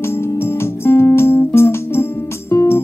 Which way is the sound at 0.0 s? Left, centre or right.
Left.